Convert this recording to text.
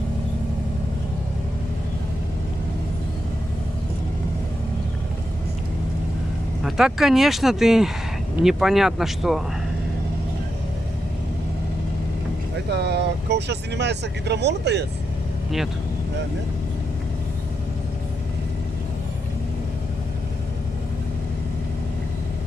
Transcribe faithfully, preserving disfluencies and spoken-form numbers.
А так, конечно, ты непонятно что. Это ковша снимается гидромолота есть? Нет. Да, нет?